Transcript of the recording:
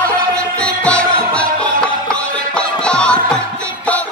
विनती करूं मैं पानी तोरे पैया, विनती करूं।